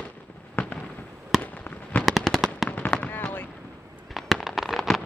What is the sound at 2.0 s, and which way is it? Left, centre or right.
Fireworks, centre.